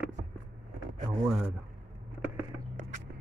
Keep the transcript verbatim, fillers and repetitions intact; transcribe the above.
هو هذا.